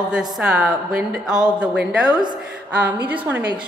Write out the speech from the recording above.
This all of the windows. You just want to make